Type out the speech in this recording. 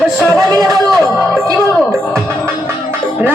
সবাই মিলে বলবো, কি বলবো?